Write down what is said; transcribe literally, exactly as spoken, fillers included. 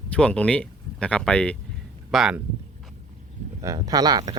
ช่วงตรงนี้นะครับไป บ้าน เอ่อท่าลาดนะครับ